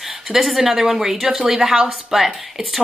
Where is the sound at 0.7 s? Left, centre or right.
Centre.